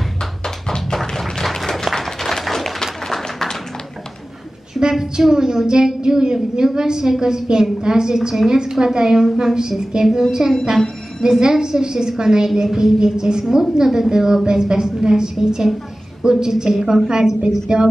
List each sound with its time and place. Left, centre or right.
0.7 s tap: centre
0.9 s applause: centre
4.7 s a woman's voice: centre
11.2 s a woman's voice: centre